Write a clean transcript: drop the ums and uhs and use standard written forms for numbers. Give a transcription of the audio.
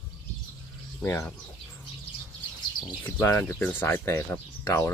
เนี่ยครับ ผมคิดว่าน่าจะเป็นสายแตกครับเก่า